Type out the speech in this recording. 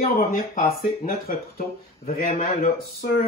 Et on va venir passer notre couteau vraiment là sur